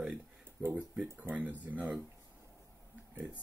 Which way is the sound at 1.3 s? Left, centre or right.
Right.